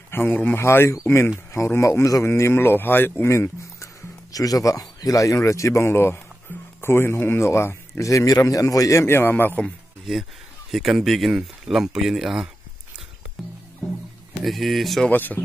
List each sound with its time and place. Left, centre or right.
0.1 s speech: left
0.6 s speech: left
1.5 s speech: left
2.2 s speech: left
3.3 s speech: left
4.3 s speech: left
8.1 s speech: left
9.0 s speech: left
10.7 s speech: centre
14.4 s speech: centre
15.0 s speech: left